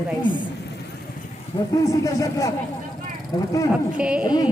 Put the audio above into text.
Guys. 14 seconds shot clock. Number 2. Okay.